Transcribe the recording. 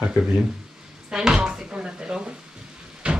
Hai că vin. Stai numai o secundă, te rog.